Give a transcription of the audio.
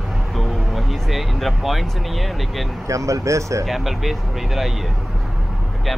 तो वहीं से इंदिरा पॉइंट से नहीं है लेकिन कैम्बल बे से, कैम्बल बे थोड़ा इधर आइए। तो।